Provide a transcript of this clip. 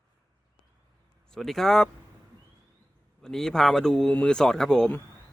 สวัสดีครับ วันนี้พามาดูมือสอดครับผม